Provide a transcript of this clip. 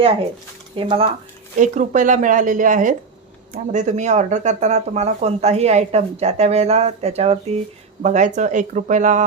आहेत. हे मला 1 रुपयाला मिळालेले आहेत. त्यामध्ये तुम्ही ऑर्डर करताना तुम्हाला कोणताही आयटम ज्या त्या वेळेला त्याच्यावरती बघायचं, 1 रुपयाला.